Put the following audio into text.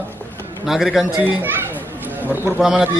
नागरिकांची भरपूर प्रमाणात.